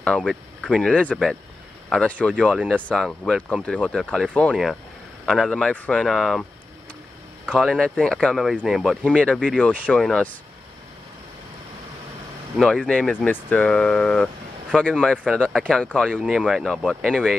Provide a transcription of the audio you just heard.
And with Queen Elizabeth, as I showed you all in the song, Welcome to the Hotel California. And as my friend Colin, I think, I can't remember his name, but he made a video showing us. No, his name is Mr. Forgive my friend, I can't recall your name right now, but anyway,